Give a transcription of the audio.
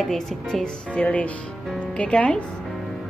This, it tastes delicious. Okay guys?